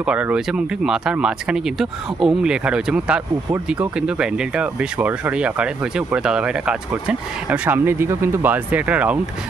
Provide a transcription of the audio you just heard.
করা রয়েছে এবং ঠিক মাথার মাঝখানে কিন্তু ওং লেখা রয়েছে এবং তার উপর দিকেও কিন্তু প্যান্ডেলটা বেশ বড়সড়ই আকারে হয়েছে। উপরে দাদাভাইরা কাজ করছেন এবং সামনের দিকেও কিন্তু বাঁশ দিয়ে একটা রাউন্ড।